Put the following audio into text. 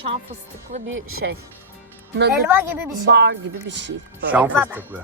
Şam fıstıklı bir şey. Nugget Helva gibi bir şey. Bar gibi bir şey. Şam fıstıklı.